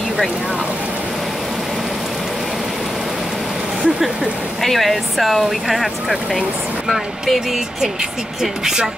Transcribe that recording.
You right now. Anyways, so we kind of have to cook things. My baby cakes, he can drop.